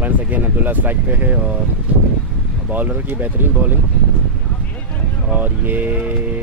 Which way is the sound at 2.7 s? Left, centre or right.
Right.